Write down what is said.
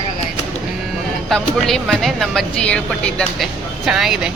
ತಂಬುಳಿ ಮನೆ ನಮ್ಮ ಅಜ್ಜಿ ಹೇಳ್ಕೊಟ್ಟಿದ್ದಂತೆ, ಚೆನ್ನಾಗಿದೆ.